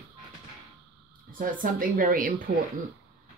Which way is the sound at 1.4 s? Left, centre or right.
Right.